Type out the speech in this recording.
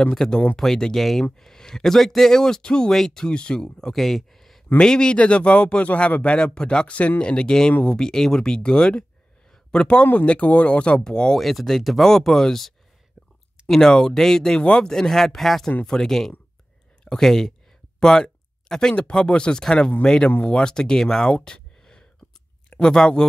Because no one played the game. It's like it was too late too soon, okay? Maybe the developers will have a better production and the game will be able to be good. But the problem with Nickelodeon All-Star Brawl is that the developers, you know, they loved and had passion for the game. Okay? But I think the publishers kind of made them rush the game out without really